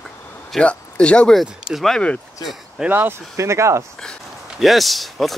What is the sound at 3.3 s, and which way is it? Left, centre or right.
Speech, right.